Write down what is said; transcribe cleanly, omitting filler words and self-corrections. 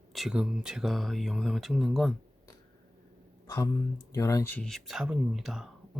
지금 제가 이 영상을 찍는 건 밤 11시 24분입니다.